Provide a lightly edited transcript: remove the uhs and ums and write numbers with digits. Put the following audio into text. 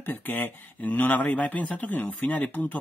Perché non avrei mai pensato che in un finale punto.